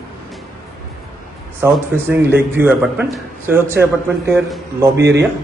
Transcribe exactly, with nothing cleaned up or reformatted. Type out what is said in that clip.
South facing lake view apartment. So এই হচ্ছে অ্যাপার্টমেন্টের লবি এরিয়া।